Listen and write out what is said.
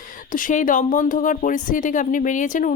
তো সেই দমবন্ধকর পরিস্থিতি থেকে আপনি বেরিয়েছেন।